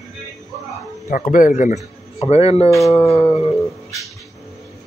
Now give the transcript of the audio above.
تاع قبايل، قال لك قبايل.